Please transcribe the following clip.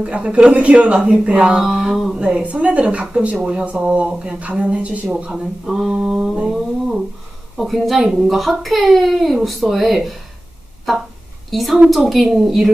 약간 그런 느낌은 아니고 그냥 네, 선배들은 가끔씩 오셔서 그냥 강연해주시고 가는. 네. 굉장히 뭔가 학회로서의 딱 이상적인 일을.